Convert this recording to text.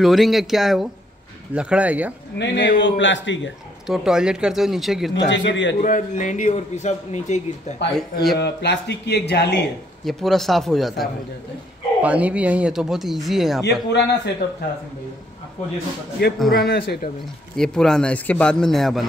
Flooring है क्या है वो? लकड़ा है क्या? नहीं, वो प्लास्टिक है। तो टॉयलेट करते हो नीचे गिरता है, नीचे गिर जाती है। पूरा लेंडी और पेशाब नीचे ही गिरता है। ये प्लास्टिक की एक जाली है, ये पूरा साफ हो जाता है। साफ हो जाता है। पानी भी यही है तो बहुत इजी है यहाँ पर। ये पुराना सेटअप था आसिम भैया, आपको जैसे पता है। ये पुराना सेटअप है। ये पुराना है, इसके बाद में नया बना।